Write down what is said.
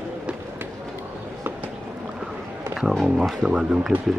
Cago en l'hòstia, la llum que.